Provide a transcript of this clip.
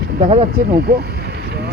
দেখা যাচ্ছে নৌকো।